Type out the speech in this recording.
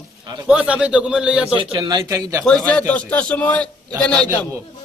বস, আমি ডকুমেন্ট লইয়া চেন্নাই থাকি। কইছে 10টার সময় এখানে আইতাম।